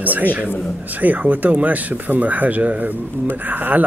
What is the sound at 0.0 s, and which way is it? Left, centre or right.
Speech, right.